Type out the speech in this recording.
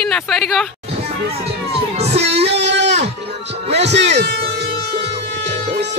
That's where you go. Sierra, where she is?